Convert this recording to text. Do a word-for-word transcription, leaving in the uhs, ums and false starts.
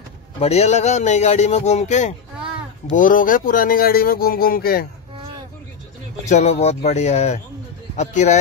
बढ़िया लगा नई गाड़ी में घूम के? हाँ। बोर हो गए पुरानी गाड़ी में घूम घूम के? हाँ। चलो बहुत बढ़िया है। अब किराया।